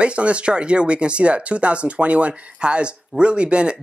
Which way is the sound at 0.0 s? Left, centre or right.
Right.